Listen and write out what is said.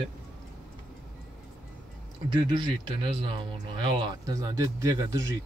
Gdje držite, ne znam, ono, alat, ne znam, gdje ga držite.